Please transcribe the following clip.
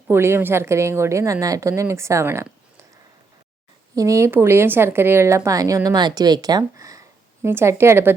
പുളിയും ശർക്കരയും കൂടി നന്നായിട്ടൊന്ന് മിക്സ് ആവണം. ഇനി ഈ പുളിയും ശർക്കരയുള്ള പാനി ഒന്ന് മാറ്റി വയ്ക്കാം. ഇനി ചട്ടി അടുപ്പത്ത്.